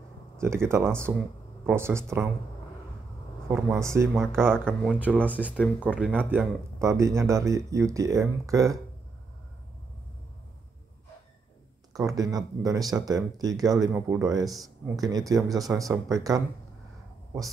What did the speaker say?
Jadi kita langsung proses transformasi, maka akan muncullah sistem koordinat yang tadinya dari UTM ke koordinat Indonesia TM352S. Mungkin itu yang bisa saya sampaikan.